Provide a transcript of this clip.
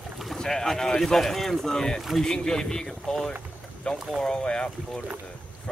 I can't get both hands though. Yeah. If you can pull it, don't pull her all the way out, pull her to the